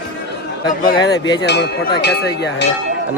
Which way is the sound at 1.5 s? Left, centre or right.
Left.